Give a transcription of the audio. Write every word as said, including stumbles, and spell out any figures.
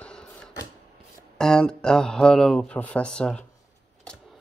And a holo Professor.